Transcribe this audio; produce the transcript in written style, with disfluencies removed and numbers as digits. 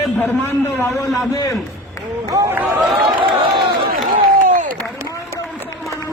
धर्मांध व्हावं लागेल. धर्मांध मुसलमानांना.